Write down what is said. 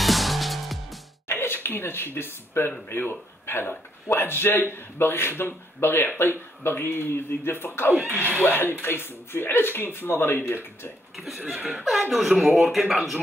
علاش كاين هادشي ديال السبان والمعيور بحال هكا؟ واحد جاي باغي يخدم، باغي يعطي، باغي يدير فرقه، وكيجي واحد يبقى يسب فيه. علاش كاين في النظرية ديالك انت؟ كيفاش علاش كاين؟ عنده جمهور، كاين بعض.